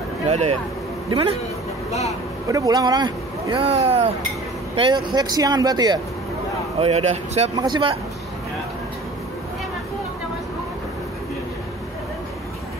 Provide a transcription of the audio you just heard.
Nggak ada ya? Di mana? Udah pulang orangnya? Ya, kayak saya kesiangan berarti ya? Oh ya udah, siap. Makasih, Pak.